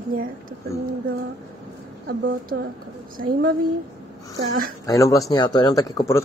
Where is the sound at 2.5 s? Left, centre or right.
Right.